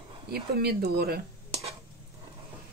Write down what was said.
И помидоры.